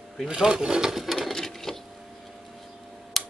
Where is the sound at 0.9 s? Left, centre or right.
Centre.